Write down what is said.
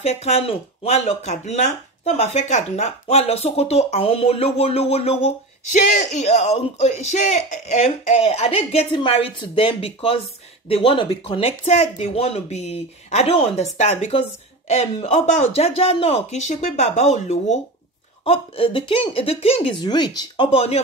Fẹ́ Kano, wọ́n á lọ Kaduna. Tó bá fẹ́ Kaduna, wọ́n á lọ Sokoto. Àwọn ọmọ olówó lówó lówó. Ṣé are they getting married to them because they want to be connected? They want to be, I don't understand, because Ọba Ọ̀jájá náà, kì í ṣe pé bàbá ò lówó. The king is rich. Ọba Ọọ̀ni.